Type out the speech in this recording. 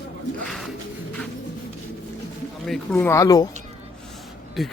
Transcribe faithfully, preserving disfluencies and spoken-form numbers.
आम्ही इकडून आलो.